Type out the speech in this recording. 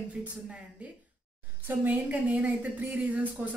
Benefits ఉన్నాయండి. So మెయిన్గా నేనైతే 3 రీజన్స్ కోసం.